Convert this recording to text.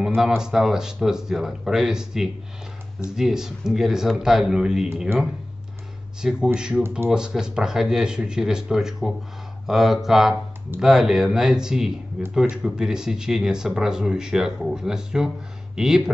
Нам осталось что сделать? Провести здесь горизонтальную линию, секущую плоскость, проходящую через точку К. Далее найти точку пересечения с образующей окружностью и